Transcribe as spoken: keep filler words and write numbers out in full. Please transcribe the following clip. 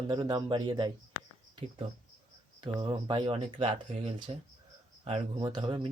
দোকানদারও দাম বাড়িয়ে দেয়, ঠিক তো। তো ভাই অনেক রাত হয়ে গেছে, আর ঘুমোতে হবে।